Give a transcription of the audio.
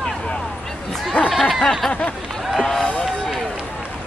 Can't do that. Let's see.